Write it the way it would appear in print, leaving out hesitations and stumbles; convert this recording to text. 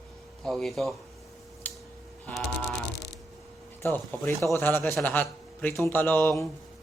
Tawag ito. Ito, paborito ko talaga sa lahat. Pritong talong.